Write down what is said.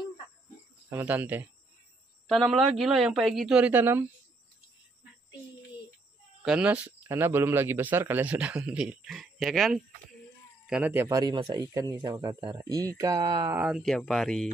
Sama tante. Tanam lagi lah yang kayak gitu hari tanam. Mati. Karena belum lagi besar kalian sudah ambil, ya kan? Karena tiap hari masak ikan nih sama Katara. Ikan tiap hari.